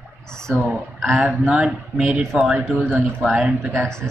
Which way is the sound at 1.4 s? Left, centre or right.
Centre.